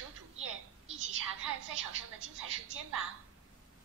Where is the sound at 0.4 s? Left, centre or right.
Right.